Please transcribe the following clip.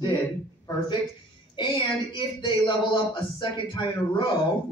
Did. Perfect. And if they level up a second time in a row,